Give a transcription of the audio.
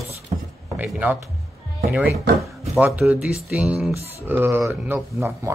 Maybe not. Anyway, but these things, nope, not